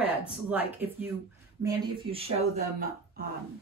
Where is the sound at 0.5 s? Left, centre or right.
Centre.